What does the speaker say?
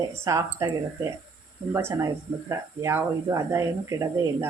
ಸಾಫ್ಟಾಗಿರುತ್ತೆ, ತುಂಬ ಚೆನ್ನಾಗಿರುತ್ತೆ ಮಾತ್ರ. ಯಾವ ಇದು ಹದ ಏನು ಕೆಡೋದೇ ಇಲ್ಲ.